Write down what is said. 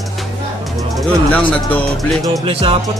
Yun lang, nagdoble. Doble sapot.